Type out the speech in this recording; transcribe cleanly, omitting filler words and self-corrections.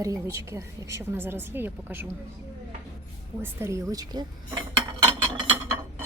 Тарілочки, якщо вона зараз є, я покажу. Ось тарілочки.